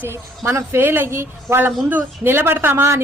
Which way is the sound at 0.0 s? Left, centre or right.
Right.